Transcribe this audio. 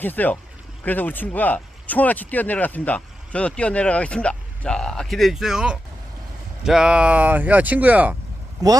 했어요. 그래서 우리 친구가 총알같이 뛰어내려갔습니다. 저도 뛰어내려가겠습니다. 자, 기대해 주세요. 자, 야 친구야, 뭐?